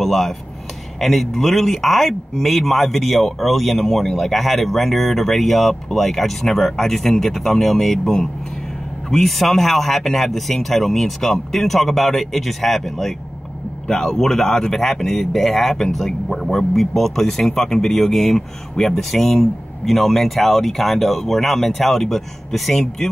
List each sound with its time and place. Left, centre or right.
0.0 s speech: centre
13.8 s speech: centre